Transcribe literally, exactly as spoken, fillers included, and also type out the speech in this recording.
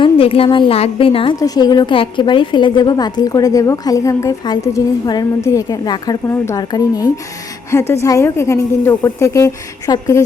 দেখলাম আর লাগবে না, তো সেগুলোকে একেবারেই ফেলে দেবো, বাতিল করে দেবো। খালি খামখাই ফালতু জিনিস ঘরের মধ্যে রেখে রাখার কোনো দরকারই নেই। হ্যাঁ, তো যাই হোক, এখানে কিন্তু ওপর থেকে সব কিছু।